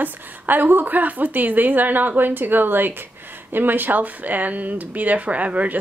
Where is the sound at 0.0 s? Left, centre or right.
Right.